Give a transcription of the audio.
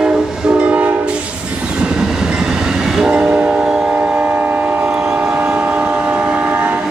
(no speech)